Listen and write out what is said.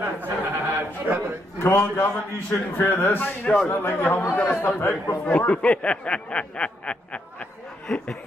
Come on, Gavin, you shouldn't fear this. It's not like you haven't got a pig before.